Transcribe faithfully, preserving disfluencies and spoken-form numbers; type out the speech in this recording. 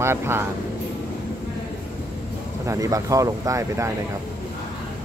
มารถผ่าน สถานีบางท่อลงใต้ไปได้นะครับ